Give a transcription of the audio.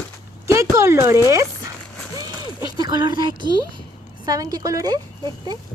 ¿Qué color es? Este color de aquí. ¿Saben qué color es? Este.